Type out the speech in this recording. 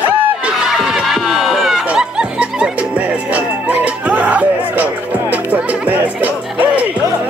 Fuck it, mask off, mask off, fuck it, mask off.